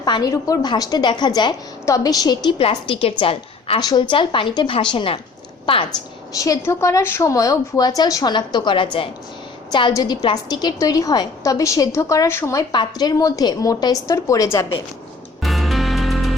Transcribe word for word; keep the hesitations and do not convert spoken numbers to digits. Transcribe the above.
পানির উপর ভাসতে দেখা যায়, তবে সেটি প্লাস্টিকের চাল। আসল চাল পানিতে ভাসে না। পাঁচ, সেদ্ধ করার সময়ও ভুয়া চাল শনাক্ত করা যায়। চাল যদি প্লাস্টিকের তৈরি হয়, তবে সেদ্ধ করার সময় পাত্রের মধ্যে মোটা স্তর পড়ে যাবে।